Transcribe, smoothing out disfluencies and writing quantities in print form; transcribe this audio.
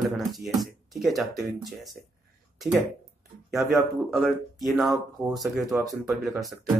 लगाना चाहिए ऐसे, ठीक है, चाकते हुए नीचे ऐसे, ठीक है। या फिर आप अगर ये ना हो सके तो आप सिंपल भी कर सकते हो।